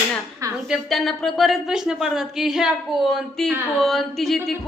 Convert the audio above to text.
ना, मग ते त्यांना बरेच प्रश्न पडतात की ह्या कोण, ती कोण, तिची ती.